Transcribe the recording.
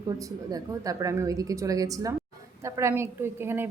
করছিল দেখো। তারপরে আমি ওইদিকে চলে গেছিলাম। তারপরে আমি একটু এখানে।